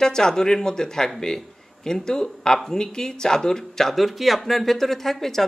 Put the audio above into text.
চাদরের মধ্যে থাকবে, কিন্তু আপনি কি চাদর কি আপনার ভেতরে থাকবে?